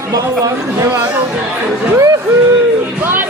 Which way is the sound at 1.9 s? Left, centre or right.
Right.